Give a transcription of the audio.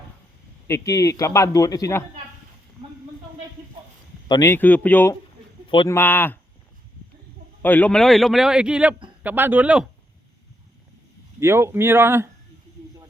เอกกี้กลับบ้านด่วน FC นะ มันต้องได้คลิปก่อน ตอนนี้คือพโยพลมา เฮ้ยลงมาเลยลงมาเร็วเอกกี้เร็วกลับบ้านด่วนเร็ว เดี๋ยวมีรอนะ